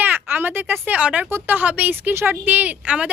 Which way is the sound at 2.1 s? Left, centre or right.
Right.